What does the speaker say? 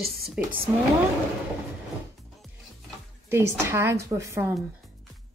Just a bit smaller. These tags were from